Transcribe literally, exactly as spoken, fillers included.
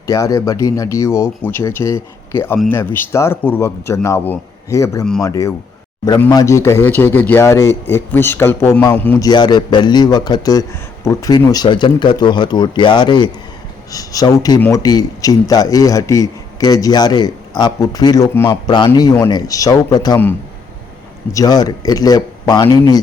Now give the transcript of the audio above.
ત્યારે બધી નદીઓ પૂછે છે કે અમને વિસ્તારપૂર્વક જણાવો હે બ્રહ્મદેવ. બ્રહ્માજી કહે છે કે જ્યારે એકવીસ કલ્પોમાં હું જ્યારે પહેલી વખત પૃથ્વીનું સર્જન કરતો હતો ત્યારે સૌથી મોટી ચિંતા એ હતી કે જ્યારે આ પૃથ્વીલોકમાં પ્રાણીઓને સૌપ્રથમ જળ એટલે પાણીની.